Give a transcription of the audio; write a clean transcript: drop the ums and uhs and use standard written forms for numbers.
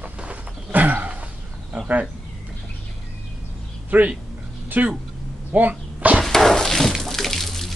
Okay. 3, 2, 1.